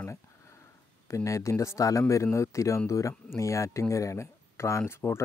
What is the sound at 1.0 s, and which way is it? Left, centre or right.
Speech, left.